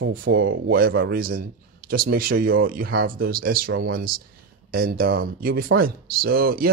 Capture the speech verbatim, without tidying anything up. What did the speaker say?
For, for whatever reason. Just make sure you you have those extra ones, and um, you'll be fine. So yeah.